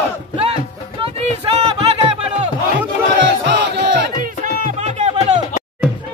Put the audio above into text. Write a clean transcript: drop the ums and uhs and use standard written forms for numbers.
चौधरी साहब आगे बढ़ो, हम तुम्हारे साथ हैं। चौधरी साहब आगे बढ़ो।